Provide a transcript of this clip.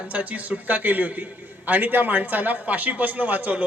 माणसाची सुटका केली होती आणि त्या माणसाला फाशीपासून वाचवलं.